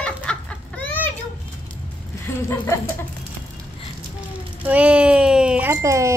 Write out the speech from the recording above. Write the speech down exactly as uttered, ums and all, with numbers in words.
Weh, ate.